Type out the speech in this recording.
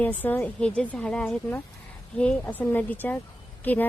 असं हे जे झाडं आहेत ना, हे असं नदीच्या किनारी.